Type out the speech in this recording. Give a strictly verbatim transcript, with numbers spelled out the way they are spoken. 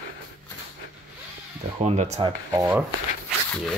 The Honda Type R. Yeah.